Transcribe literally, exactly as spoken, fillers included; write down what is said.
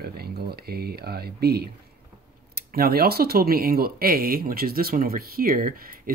Of angle A I B. Now they also told me angle A, which is this one over here, is